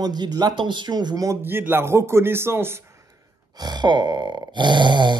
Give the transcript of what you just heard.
Mendiez de l'attention, vous mendiez de la reconnaissance. Oh.